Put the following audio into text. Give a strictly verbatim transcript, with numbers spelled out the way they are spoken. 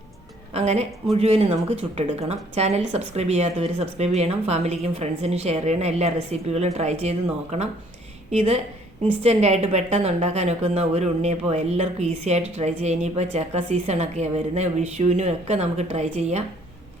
അങ്ങനെ മുഴുവനും നമുക്ക് ചുട്ടെടുക്കണം. ചാനൽ സബ്സ്ക്രൈബ് ചെയ്യാത്തവർ സബ്സ്ക്രൈബ് ചെയ്യണം. ഫാമിലിക്കും ഫ്രണ്ട്സിനും ഷെയർ ചെയ്യണം. എല്ലാ റെസിപ്പികളും ട്രൈ ചെയ്ത് നോക്കണം. ഇത് ഇൻസ്റ്റൻ്റായിട്ട് പെട്ടെന്ന് ഉണ്ടാക്കാൻ ഒക്കുന്ന ഒരു ഉണ്ണിയപ്പം എല്ലാവർക്കും ഈസി ആയിട്ട് ട്രൈ ചെയ്യാം. ഇനിയിപ്പോൾ ചക്ക സീസണൊക്കെയാണ് വരുന്നത്. വിഷുവിനും ഒക്കെ നമുക്ക് ട്രൈ ചെയ്യാം.